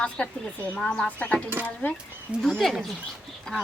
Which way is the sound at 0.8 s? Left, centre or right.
Centre.